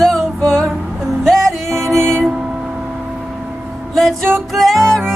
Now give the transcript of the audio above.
Over and let it in. Let your clarity.